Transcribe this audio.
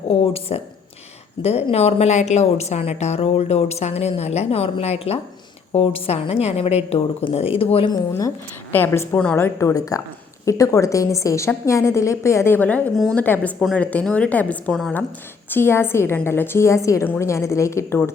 Oats, ഇത് നോർമലായിട്ടുള്ള ഓട്സാണ് കേട്ടോ, റോൾഡ് ഓട്സ് അങ്ങനെയൊന്നുമല്ല, നോർമലായിട്ടുള്ള ഓട്സാണ് ഞാനിവിടെ ഇട്ട് കൊടുക്കുന്നത്. ഇതുപോലെ 3 ടേബിൾ സ്പൂണോളം ഇട്ട് കൊടുക്കുക. ഇട്ട് കൊടുത്തതിന് ശേഷം ഞാനിതിൽ ഇപ്പോൾ അതേപോലെ 3 ടേബിൾ സ്പൂൺ എടുത്തതിന് 1 ടേബിൾ സ്പൂണോളം ചിയാ സീഡ് ഉണ്ടല്ലോ, ചിയാ സീഡും കൂടി ഞാനിതിലേക്ക് ഇട്ട് കൊടുത്തു.